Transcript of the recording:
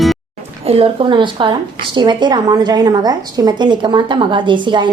எல்லோருக்கும் நமஸ்காரம். ஸ்ரீமதி ராமானுஜாய நமக. ஸ்ரீமதி நிகமாந்த மகா தேசிகாய.